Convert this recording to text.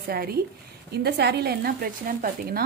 சாரீ. இந்த சாரியில் என்ன பிரச்சனைன்னு பார்த்தீங்கன்னா,